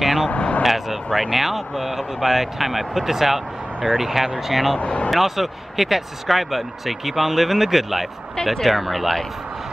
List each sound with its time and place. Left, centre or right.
0.0 s vehicle: centre
0.3 s speech: left
0.6 s vehicle: centre
1.3 s speech: centre
4.7 s speech: left
5.1 s speech: centre